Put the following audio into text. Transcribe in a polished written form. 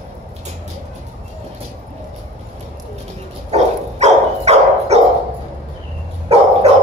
(no speech)